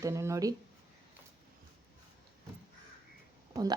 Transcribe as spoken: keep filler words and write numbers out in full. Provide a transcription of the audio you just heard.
ನೋಡಿ. ಒಂದು.